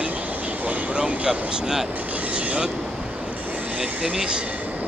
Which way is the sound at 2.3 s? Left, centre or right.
Right.